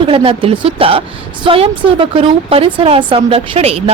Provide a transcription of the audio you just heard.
ತಿಳಿಸುತ್ತಾ ಸ್ವಯಂ ಸೇವಕರು ಪರಿಸರ ಸಂರಕ್ಷಣೆ.